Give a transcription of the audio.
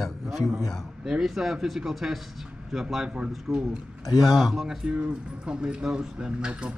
If you, yeah. There is a physical test to apply for the school. As long as you complete those, then no problem.